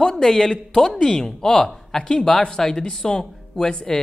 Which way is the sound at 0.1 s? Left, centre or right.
Centre.